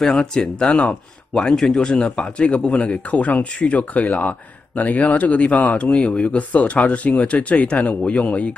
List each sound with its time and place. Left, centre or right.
0.1 s speech: centre